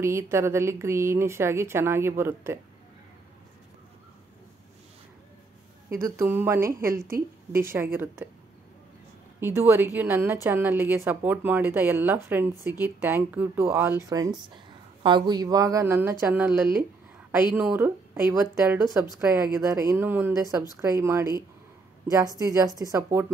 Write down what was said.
ಈ ಥರದಲ್ಲಿ ಗ್ರೀನಿಶ್ ಆಗಿ ಚೆನ್ನಾಗಿ ಬರುತ್ತೆ. ಇದು ತುಂಬಾ ಹೆಲ್ತಿ ಡಿಶ್ ಆಗಿರುತ್ತೆ. ಇದುವರೆಗೂ ನನ್ನ ಚಾನಲ್ಲಿಗೆ ಸಪೋರ್ಟ್ ಮಾಡಿದ ಎಲ್ಲ ಫ್ರೆಂಡ್ಸಿಗೆ thank you to all friends. ಹಾಗೂ ಇವಾಗ ನನ್ನ ಚಾನಲಲ್ಲಿ 552 ಸಬ್ಸ್ಕ್ರೈಬ್ ಆಗಿದ್ದಾರೆ. ಇನ್ನು ಮುಂದೆ ಸಬ್ಸ್ಕ್ರೈಬ್ ಮಾಡಿ, ಜಾಸ್ತಿ ಜಾಸ್ತಿ ಸಪೋರ್ಟ್.